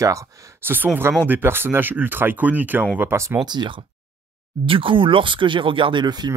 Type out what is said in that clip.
Car ce sont vraiment des personnages ultra iconiques, hein, on va pas se mentir. Du coup, lorsque j'ai regardé le film